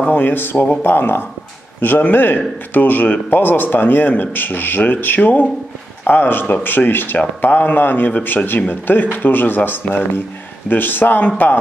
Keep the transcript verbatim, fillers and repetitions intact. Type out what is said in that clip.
Jest słowo Pana, że my, którzy pozostaniemy przy życiu, aż do przyjścia Pana, nie wyprzedzimy tych, którzy zasnęli, gdyż sam Pan